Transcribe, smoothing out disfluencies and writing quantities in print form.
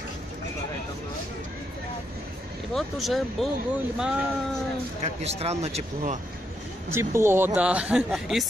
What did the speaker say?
И вот уже Бугульма. Как ни странно, тепло. Тепло, да. И